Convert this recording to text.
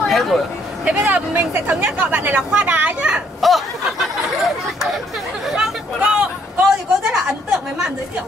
Hết rồi. Thế bây giờ mình sẽ thống nhất gọi bạn này là Khoa Đá nhá. Không, cô thì cô rất là ấn tượng với màn giới thiệu.